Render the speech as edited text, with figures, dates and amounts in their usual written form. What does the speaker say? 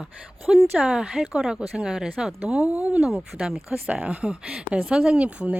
혼자 할 거라고 생각을 해서 너무너무 부담이 컸어요. 선생님 분의.